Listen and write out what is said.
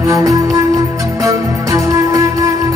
(no speech)